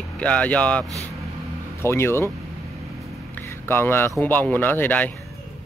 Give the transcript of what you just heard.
Do thổ nhưỡng. Còn khuôn bông của nó thì đây.